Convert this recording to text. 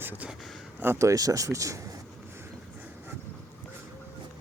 А то і ще швидше.